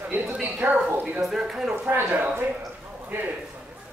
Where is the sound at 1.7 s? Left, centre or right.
Right.